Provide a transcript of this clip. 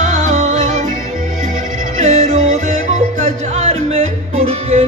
Pero debo callarme porque